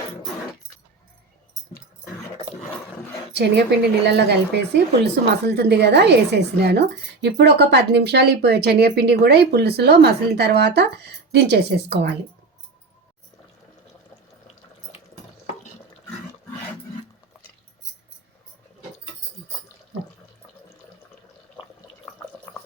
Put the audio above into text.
శనగపిండి నీళ్ళల్లో కలిపేసి పులుసు మసులుతుంది కదా, వేసేసినాను. ఇప్పుడు ఒక 10 నిమిషాలు ఈ శనగపిండి కూడా ఈ పులుసులో మసిలిన తర్వాత దించేసేసుకోవాలి.